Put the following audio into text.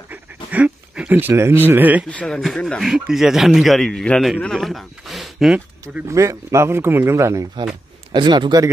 मिथिलाय मिथिलाय। 20,000 बिगोनदां। 20,000नि गारि बिग्रानो। बे माबाफोरखौ मोनगोनब्रा नों फाला। जोंनाथ' गारि।